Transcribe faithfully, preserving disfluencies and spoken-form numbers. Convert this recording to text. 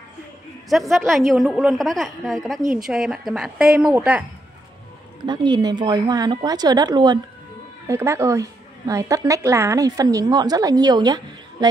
Rất rất là nhiều nụ luôn các bác ạ. Đây các bác nhìn cho em ạ, cái mã T một ạ. Các bác nhìn này, vòi hoa nó quá trời đất luôn. Đây các bác ơi. Này, tất nách lá này, phân nhánh ngọn rất là nhiều nhá.